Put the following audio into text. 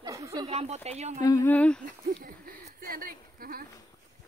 Le puse un gran botellón ahí. Sí, Enrique. Ajá.